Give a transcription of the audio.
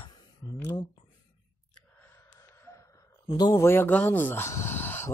Ну, новая Ганза.